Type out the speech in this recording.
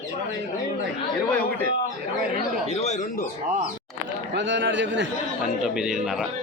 21, 22. 19.5 చెప్పిన. 19.5.